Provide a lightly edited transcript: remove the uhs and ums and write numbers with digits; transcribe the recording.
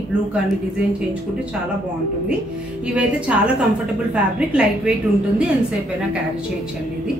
Blue కానీ design చేయించుకుంటే చాలా బాగుంటుంది. ఇవైతే చాలా comfortable fabric, light weight ఉంటుంది, ఎంతసేపు అయినా క్యారీ చేయొచ్చండి ఇది.